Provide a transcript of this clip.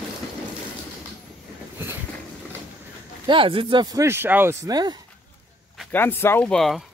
Ja, sieht so frisch aus, ne? Ganz sauber.